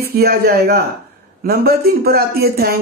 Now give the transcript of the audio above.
किया जाएगा। नंबर 3 पर आती है thank.